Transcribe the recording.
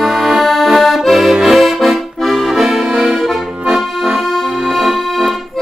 (no speech)